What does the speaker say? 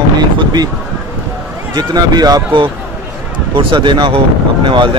मोमिनीन खुद भी जितना भी आपको फुर्सत देना हो अपने वालिदैन।